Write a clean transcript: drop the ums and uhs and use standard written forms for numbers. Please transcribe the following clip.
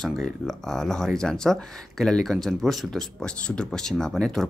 सँगै लहरै जान्छ। कैलाली कञ्चनपुर सुदूरपश्चिममा भने।